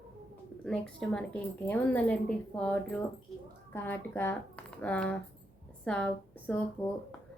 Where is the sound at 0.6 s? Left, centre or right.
Centre.